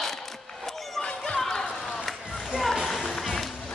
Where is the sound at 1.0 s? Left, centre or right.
Left.